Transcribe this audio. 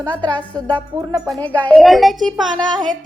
त्रास सुद्धा पूर्णपणे गायब. एरंड्याची पानं आहेत.